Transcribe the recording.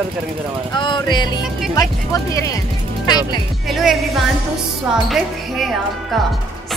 करेंगे सर हमारा। Oh really? But वो दे रहे हैं, टाइम लगेगा। हेलो एवरीवन, तो स्वागत है आपका।